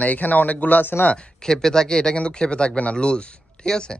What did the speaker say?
এখানে অনেকগুলো আছে না খেপে থাকে, এটা কিন্তু খেপে থাকবে না, লুজ, ঠিক আছে।